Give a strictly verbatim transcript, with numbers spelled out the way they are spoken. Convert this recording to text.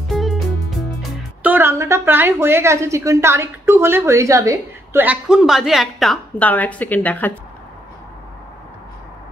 তো রান্নাটা প্রায় হয়ে গেছে, চিকেনটা আরেকটু হলে হয়ে যাবে। তো এখন বাজে একটা, দাঁড়াও এক সেকেন্ড দেখাচ্ছি।